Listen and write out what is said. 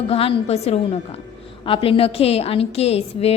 घाण पसरवू नका. आपले नखे आणि केस वेळ.